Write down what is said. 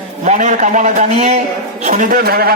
মনের কামনা জানিয়ে শনিদেব ভগবান।